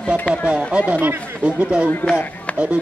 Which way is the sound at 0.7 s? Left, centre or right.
Centre.